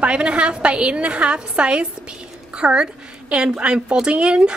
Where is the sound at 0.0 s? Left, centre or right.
Right.